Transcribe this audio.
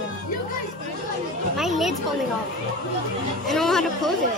My lid's falling off. I don't know how to close it.